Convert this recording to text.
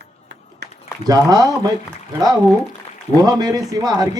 जहां मैं खड़ा हूं वह मेरी सीमा हरगिज।